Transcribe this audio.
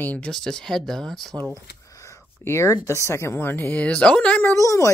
Just his head, though. That's a little weird. The second one is, oh, Nightmare Balloon Boy.